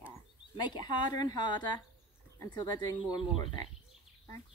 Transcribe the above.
Yeah. Make it harder and harder until they're doing more and more of it. Bye.